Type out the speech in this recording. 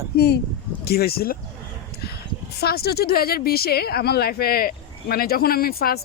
কি হয়েছিল? ফার্স্ট হচ্ছে 2020-এ আমার লাইফে, মানে যখন আমি ফার্স্ট।